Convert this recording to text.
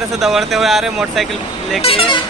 से दौड़ते हुए आ रहे मोटरसाइकिल लेके।